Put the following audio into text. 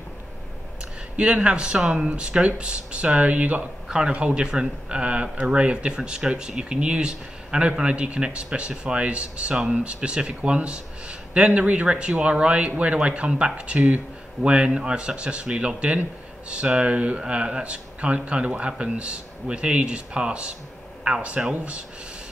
You then have some scopes, so you got kind of whole different array of different scopes that you can use, and OpenID Connect specifies some specific ones. Then the redirect URI, where do I come back to when I've successfully logged in? So that's kind of what happens with here. You just pass ourselves.